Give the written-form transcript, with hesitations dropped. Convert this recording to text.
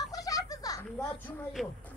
خوش حرف بزن. میره چون ایو.